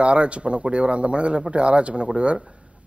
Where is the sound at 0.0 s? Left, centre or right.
Right.